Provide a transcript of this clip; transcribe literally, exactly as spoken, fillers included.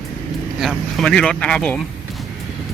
นะครับเข้ามาที่รถนะครับผม